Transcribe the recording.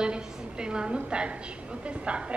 Comprei lá no Target. Vou testar pra